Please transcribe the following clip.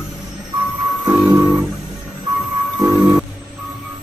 (no speech)